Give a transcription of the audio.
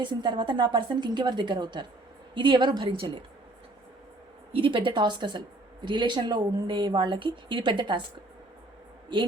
చేసిన తర్వాత నా పర్సన్కి ఇంకెవరి దగ్గర అవుతారు? ఇది ఎవరు భరించలేరు. ఇది పెద్ద టాస్క్ అసలు. రిలేషన్లో ఉండే వాళ్ళకి ఇది పెద్ద టాస్క్.